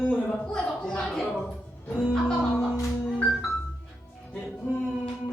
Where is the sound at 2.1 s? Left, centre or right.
Centre.